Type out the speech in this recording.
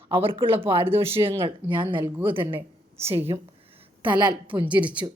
അവർക്കുള്ള പാരിതോഷികങ്ങൾ ഞാൻ നൽകുക തന്നെ ചെയ്യും. തലാൽ പുഞ്ചിരിച്ചു.